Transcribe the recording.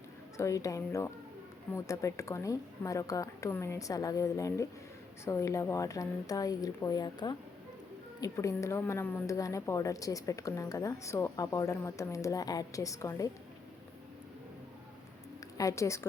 So ఈ టైంలో మూత పెట్టుకొని మరొక 2 మినిట్స్ అలాగే వదిలేయండి. సో ఇలా వాటర్ అంతా ఎగిరిపోయాక ఇప్పుడు ఇందులో మనం ముందుగానే పౌడర్ చేసి పెట్టుకున్నాం కదా, సో ఆ పౌడర్ మొత్తం ఇందులో యాడ్ చేసుకోండి. యాడ్ చేసుకున్న.